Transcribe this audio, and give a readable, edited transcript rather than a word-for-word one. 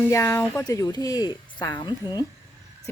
ยาวก็จะอยู่ที่3ถึง